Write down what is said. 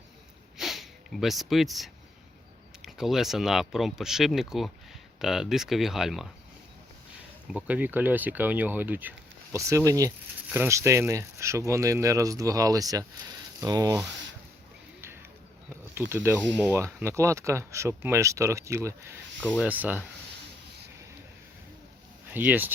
Без спиць, колеса на промподшипнику та дискові гальма. Бокові колесика у нього йдуть посилені кронштейни, щоб вони не роздвигалися. О, тут іде гумова накладка, щоб менш торохтіли колеса. Є.